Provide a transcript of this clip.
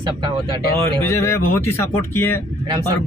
सबका होता है, और विजय भैया बहुत ही सपोर्ट किए और।